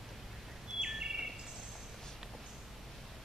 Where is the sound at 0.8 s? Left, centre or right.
Centre.